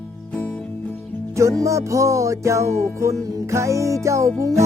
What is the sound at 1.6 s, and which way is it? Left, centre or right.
Music, right.